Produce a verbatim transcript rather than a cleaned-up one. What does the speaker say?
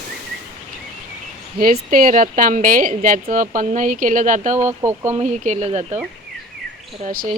हेच ते रतांबे, ज्याचं पन्नही केलं जातं व कोकमही केलं जातं. तर असे.